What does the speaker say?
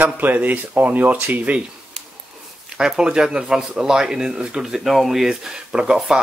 Can play this on your TV. I apologise in advance that the lighting isn't as good as it normally is, but I've got a far